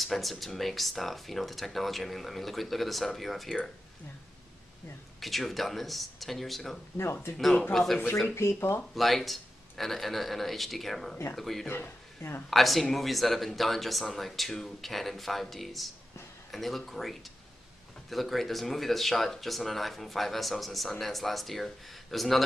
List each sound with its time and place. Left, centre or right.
0.0 s speech: centre
3.4 s speech: centre
5.2 s speech: centre
8.5 s speech: left
8.9 s speech: centre